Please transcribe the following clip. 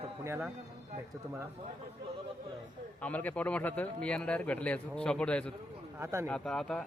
पुण्याला भेटतो तुम्हाला. आम्हाला काही प्रॉब्लेम वाटला तर मी यांना डायरेक्ट भेटायला यायचो, शॉपवर जायचो. आता नाही. आता.